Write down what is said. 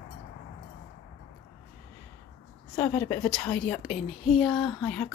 So I've had a bit of a tidy up in here. I have